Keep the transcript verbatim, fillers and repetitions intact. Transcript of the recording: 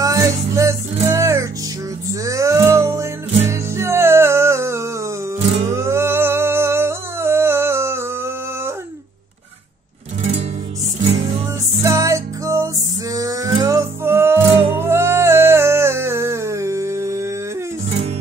Let's nurture till envision. Skill a cycle self always.